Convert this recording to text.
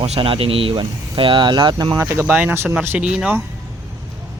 Kung saan natin iiwan. Kaya lahat ng mga taga-bayan ng San Marcelino,